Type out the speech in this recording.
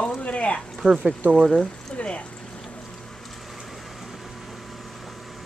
Oh, look at that. Perfect order. Look at that.